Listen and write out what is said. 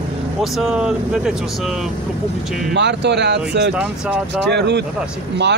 O să vedeți, o să publice Martori ați instanța, da, cerut da, sigur.